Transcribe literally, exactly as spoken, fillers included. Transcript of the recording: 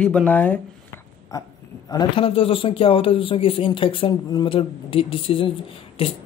बनाए, अन्यथा ना दोस्तों क्या होता है दोस्तों कि इस इन्फेक्शन मतलब डिसीजन।